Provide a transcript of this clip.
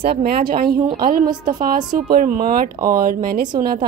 सब मैं आज आई हूँ अल मुस्तफ़ा सुपर मार्ट और मैंने सुना था।